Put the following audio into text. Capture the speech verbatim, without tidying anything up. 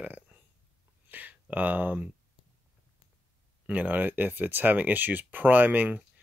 Um, you know, if it's having issues priming,